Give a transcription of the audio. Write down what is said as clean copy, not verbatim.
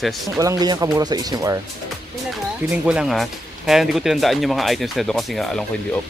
Walang ganyan kamura sa HMR. Talaga? Feeling ko lang ha. Kaya hindi ko tinandaan yung mga items na doon kasi nga alam ko hindi.